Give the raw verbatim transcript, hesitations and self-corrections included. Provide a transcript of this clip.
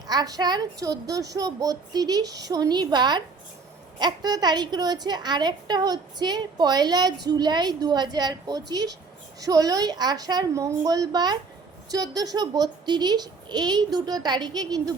আষাঢ় চোদ্দোশো বত্রিশ শনিবার একটা তারিখ রয়েছে, আর একটা হচ্ছে পয়লা জুলাই দু হাজার পঁচিশ ষোলোই আষাঢ় মঙ্গলবার চোদ্দোশো বত্রিশ। এই দুটো তারিখে কিন্তু।